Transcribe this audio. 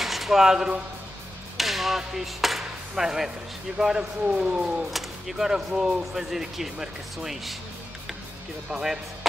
Um esquadro, um lápis, mais letras. E agora vou fazer aqui as marcações aqui da palete.